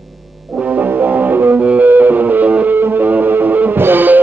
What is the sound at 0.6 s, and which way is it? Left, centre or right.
Music, right.